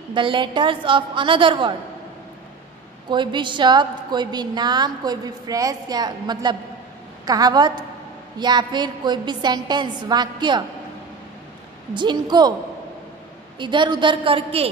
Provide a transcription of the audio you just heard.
The letters of another word. कोई भी शब्द, कोई भी नाम, कोई भी फ्रेज या मतलब कहावत या फिर कोई भी सेंटेंस, वाक्य, जिनको इधर उधर करके।